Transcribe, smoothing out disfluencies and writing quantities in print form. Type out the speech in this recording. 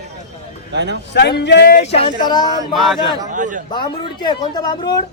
काय ना? संजय शांताराम महाजन, बांबरूडचे. कोणतं बांबरूड?